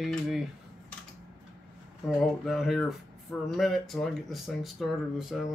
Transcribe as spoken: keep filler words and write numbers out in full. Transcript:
Easy. I'm gonna hold it down here for a minute till I get this thing started with this Allen.